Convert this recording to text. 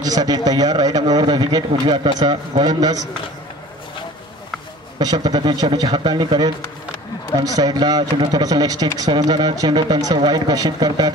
साठी तयार. Right over the wicket, उजव्या हाताचा गोलंदाज कशा पद्धतीने चेंडूची हाताळणी करेल. ऑन साईडला चेंडू थोडासा लेग स्टिक सोडून जाणार, चेंडू पंच वाईड घोषित करतात.